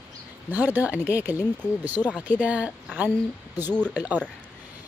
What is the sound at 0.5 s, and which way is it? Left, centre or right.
Speech, right.